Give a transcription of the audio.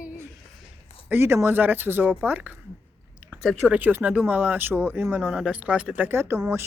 Їдемо зараз в зоопарк. Це вчора щось надумала, що іменно треба скласти таке, тому.